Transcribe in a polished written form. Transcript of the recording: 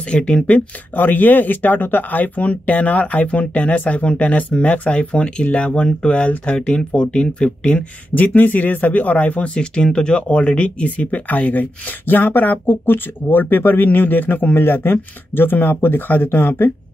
18 पे। और ये स्टार्ट होता है iPhone XR, iPhone XS, iPhone XS Max, iPhone 11, 12, 13, 14, 15 जितनी सीरीज सभी, और आईफोन 16 तो जो ऑलरेडी इसी पे आए गए। यहाँ पर आपको कुछ वॉलपेपर भी न्यू देखने को मिल जाते हैं, जो कि मैं आपको दिखा देता हूँ यहाँ पे।